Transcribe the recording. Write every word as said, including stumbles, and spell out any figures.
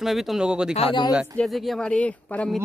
मैं भी तुम लोगों को दिखा दूंगा। जैसे कि हमारे परम।